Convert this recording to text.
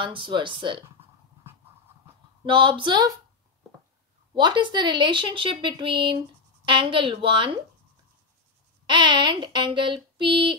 Transversal. Now observe what is the relationship between angle 1 and angle POQ.